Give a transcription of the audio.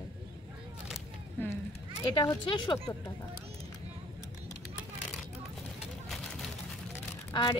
এটা হচ্ছে 70 টাকা। আর